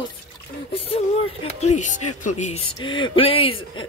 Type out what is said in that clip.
This didn't work. Please, please, please.